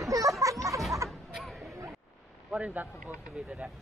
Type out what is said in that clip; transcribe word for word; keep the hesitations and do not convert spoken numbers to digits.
What is that supposed to be the next?